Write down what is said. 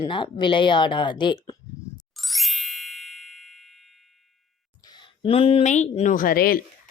விளையாடாதே. நுண்மை நுகரேல்.